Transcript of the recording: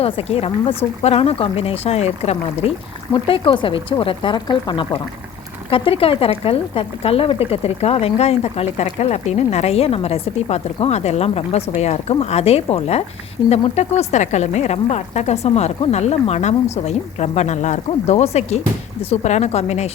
தோசைக்கு ரொம்ப சூப்பரான காம்பினேஷனாக இருக்கிற மாதிரி முட்டைக்கோஸை வச்சு ஒரு திரக்கல் பண்ண போகிறோம். கத்திரிக்காய் திரக்கல், கல்லை வெட்டு கத்திரிக்காய், வெங்காயம் தக்காளி திரக்கல் அப்படின்னு நிறைய நம்ம ரெசிபி பார்த்துருக்கோம். அதெல்லாம் ரொம்ப சுவையாக இருக்கும். அதே போல் இந்த முட்டைக்கோஸ் திரக்கலுமே ரொம்ப அட்டகாசமாக இருக்கும். நல்ல மணமும் சுவையும் ரொம்ப நல்லாயிருக்கும். தோசைக்கு இது சூப்பரான காம்பினேஷன்.